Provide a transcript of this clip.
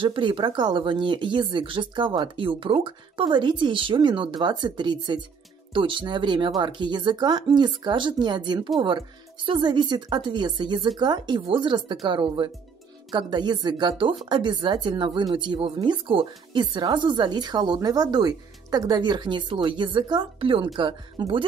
При прокалывании язык жестковат и упруг, поварите еще минут 20-30. Точное время варки языка не скажет ни один повар. Все зависит от веса языка и возраста коровы. Когда язык готов, обязательно вынуть его в миску и сразу залить холодной водой. Тогда верхний слой языка, пленка, будет